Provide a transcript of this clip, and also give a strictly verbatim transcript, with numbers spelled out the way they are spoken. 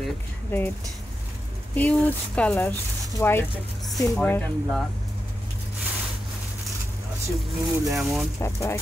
Red, huge colour, white, silver. White and black আছে, blue, lemon. তারপর।